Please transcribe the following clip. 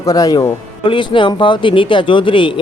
કરાયો. પોલીસને હંફાવતી નીતા ચૌધરી.